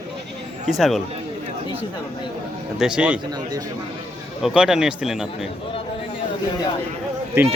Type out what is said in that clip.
কি ছাগল? দেশি? ও, কয়টা নিয়ে এসেছিলেন আপনি? তিনটে।